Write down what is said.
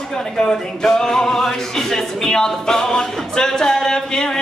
You're gonna go, then go. She says to me on the phone, so tired of hearing.